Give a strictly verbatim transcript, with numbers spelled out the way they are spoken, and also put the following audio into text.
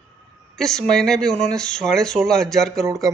इस महीने भी उन्होंने साढ़े सोलह हज़ार करोड़ का।